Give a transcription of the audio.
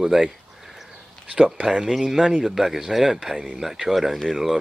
Well, they stopped paying me any money, the buggers. They don't pay me much. I don't earn a lot.